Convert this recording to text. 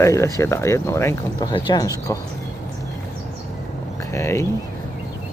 Ile się da. Jedną ręką trochę ciężko. Okej.